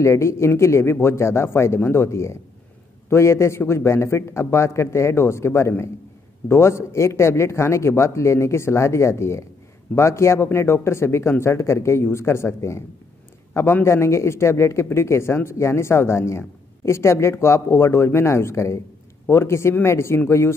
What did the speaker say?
Lady, इनके लिए भी बहुत ज़्यादा फ़ायदेमंद होती है। तो ये थे इसके कुछ बेनिफिट। अब बात करते हैं डोज के बारे में। डोज एक टैबलेट खाने के बाद लेने की सलाह दी जाती है। बाकी आप अपने डॉक्टर से भी कंसल्ट करके यूज़ कर सकते हैं। अब हम जानेंगे इस टैबलेट के प्रिकॉशंस यानी सावधानियाँ। इस टैबलेट को आप ओवरडोज में ना यूज़ करें और किसी भी मेडिसिन को यूज़।